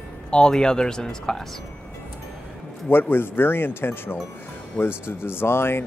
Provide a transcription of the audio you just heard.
all the others in his class. What was very intentional was to design